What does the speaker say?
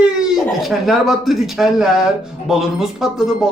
Dikenler battı dikenler. Balonumuz patladı.